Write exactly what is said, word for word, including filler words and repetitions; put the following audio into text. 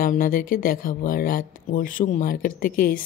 আপনাদেরকে দেখাবো। আর রাত গোল্ডসুক মার্কেট থেকে।